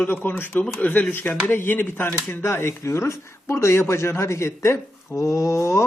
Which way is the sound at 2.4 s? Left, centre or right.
Left.